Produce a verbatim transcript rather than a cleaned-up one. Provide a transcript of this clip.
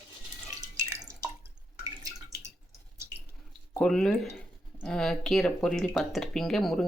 கொள்ளு கீரை பொரியல் பார்த்துருப்பீங்க. முருங்கை.